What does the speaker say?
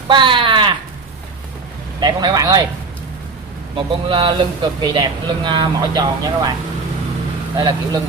Ba. Đẹp không này các bạn ơi? Một con lưng cực kỳ đẹp, lưng mỏi tròn nha các bạn. Đây là kiểu lưng.